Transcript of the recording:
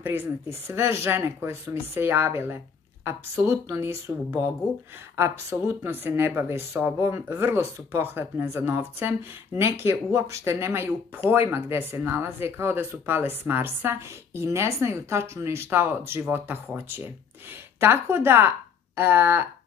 Priznati, sve žene koje su mi se javile apsolutno nisu u Bogu, apsolutno se ne bave sobom, vrlo su pohlepne za novcem, neke uopšte nemaju pojma gde se nalaze, kao da su pale s Marsa i ne znaju tačno ni šta od života hoće. Tako da,